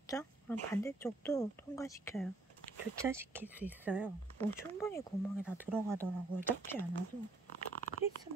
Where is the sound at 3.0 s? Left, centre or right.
Centre.